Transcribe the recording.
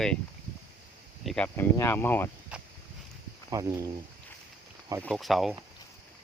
ย นี่ครับให้มันยาวมาหอดนี่ หอดกกเสา